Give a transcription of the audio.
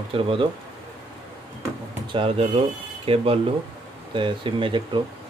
ನೋಡ್ತಿರ್ಬೋದು, charger, cable ಮತ್ತು sim ಎಜೆಕ್ಟ್ರು.